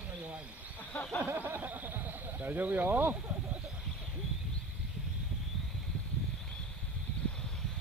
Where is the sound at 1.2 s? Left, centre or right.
Right.